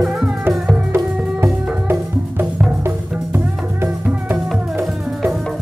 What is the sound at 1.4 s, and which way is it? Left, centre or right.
Music, right.